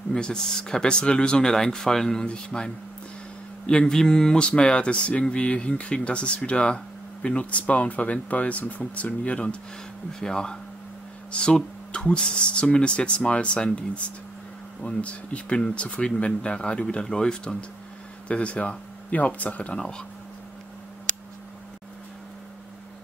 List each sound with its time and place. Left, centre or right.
0.1 s speech: centre